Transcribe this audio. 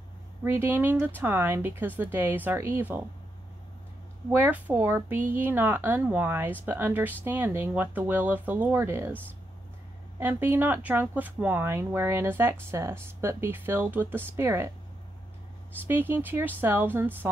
Redeeming the time, because the days are evil. Wherefore be ye not unwise, but understanding what the will of the Lord is. And be not drunk with wine, wherein is excess, but be filled with the Spirit, speaking to yourselves in